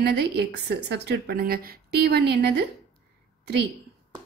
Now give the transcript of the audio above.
என்னது? X. Substitute பண்ணுங்க. T1 என்னது? 3.